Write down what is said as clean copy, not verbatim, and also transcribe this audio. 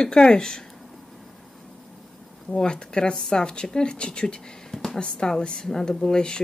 Каешь? Вот, красавчик. Эх, чуть-чуть осталось. Надо было еще.